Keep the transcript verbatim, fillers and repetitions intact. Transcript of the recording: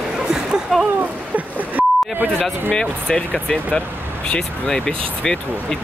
Път излязохме от Сердика център в шест и половина и беше светло. И